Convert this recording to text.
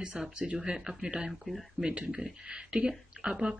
हिसाब से जो है अपने टाइम को मेंटेन करें, ठीक है। अब आप।